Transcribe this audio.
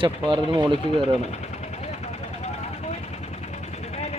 ചപ്പാറിന് മുകളിലേക്ക് കയറുകയാണ്.